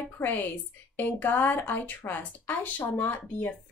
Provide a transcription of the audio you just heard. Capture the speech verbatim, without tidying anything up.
Praise. In God I trust. I shall not be afraid.